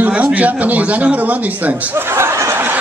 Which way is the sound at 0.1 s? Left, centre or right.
Right.